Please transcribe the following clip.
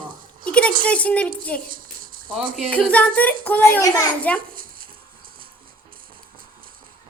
2 dakika içinde bitecek. Okey. Kırmızı anahtarı kolay yoldan alacağım.